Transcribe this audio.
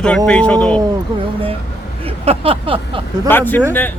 절페이셔도. 그럼 외우네. 대단한데? 마침내.